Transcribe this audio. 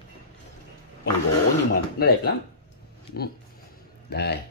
Bằng gỗ nhưng mà nó đẹp lắm. Đây.